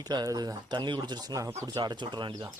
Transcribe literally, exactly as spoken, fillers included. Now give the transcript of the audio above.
அது தண்ணி குடிச்சிருச்சுன்னா பிடிச்சி அடைச்சி விட்ற வேண்டியதான்.